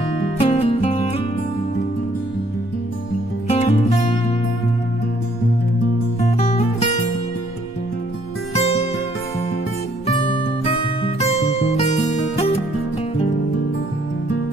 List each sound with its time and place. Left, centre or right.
0.4 s music: left
3.4 s music: left
6.2 s music: left
8.5 s music: left
10.0 s music: centre